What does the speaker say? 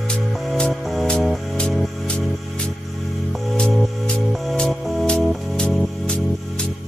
(no speech)